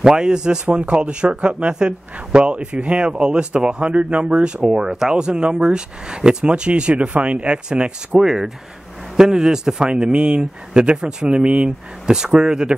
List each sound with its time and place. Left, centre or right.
0.0 s speech: centre
0.7 s speech: right
8.2 s speech: centre